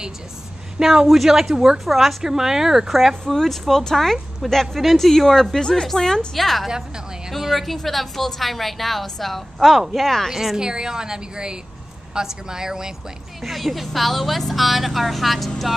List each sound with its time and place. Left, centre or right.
0.7 s a woman's voice: centre
1.9 s a woman's voice: centre
2.9 s a woman's voice: centre
5.6 s a woman's voice: centre
7.2 s a woman's voice: centre
7.5 s a woman's voice: centre
10.3 s a woman's voice: centre
13.4 s a woman's voice: centre